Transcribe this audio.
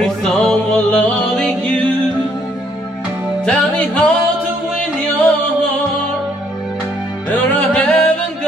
Someone loving you. Tell me how to win your heart, and I haven't.